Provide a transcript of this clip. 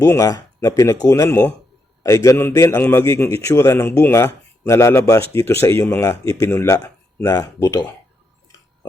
Bunga na pinagkunan mo ay ganun din ang magiging itsura ng bunga na lalabas dito sa iyong mga ipinunla na buto.